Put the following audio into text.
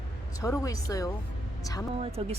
저러고 있어요. 저기.